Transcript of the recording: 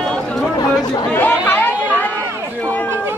이걸로 가야지 우리.